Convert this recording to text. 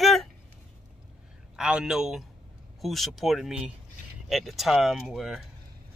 I'll know who supported me at the time where